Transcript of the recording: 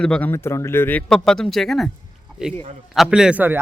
बघा मित्रांनो, डिलिव्हरी एक पप्पा तुमचे आहे का ना, एक आपले, सॉरी.